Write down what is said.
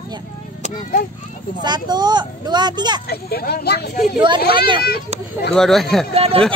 Ya. 1, 2, 3. Ya. Dua-duanya. Dua-duanya. Dua-duanya.